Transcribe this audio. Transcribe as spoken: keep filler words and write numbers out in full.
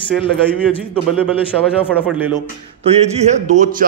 Cell लगाई हुई है जी, तो बल्ले बल्ले शाबाश शाबाश फटाफट ले लो। तो ये जी है दो चार।